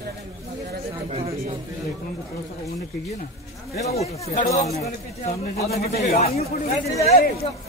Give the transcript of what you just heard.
कीजिए ना। सामने।